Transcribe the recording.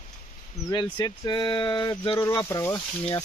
वेलसेट जरूर वापरावं मी.